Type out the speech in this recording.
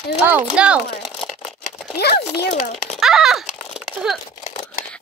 Oh, no. You have 0. Ah!